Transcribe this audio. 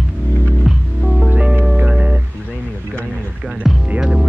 He was aiming a gun at him. He was aiming a gun at him. The other one.